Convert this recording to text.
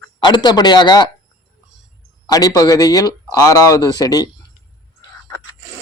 அடுத்தபடியாக அடிப்பகுதியில் ஆறாவது செடி.